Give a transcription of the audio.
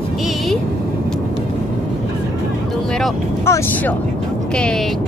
Y número 8, que